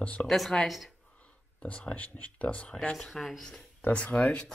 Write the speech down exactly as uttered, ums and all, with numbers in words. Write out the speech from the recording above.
Das auch. Das reicht. Das reicht nicht. Das reicht. Das reicht. Das reicht.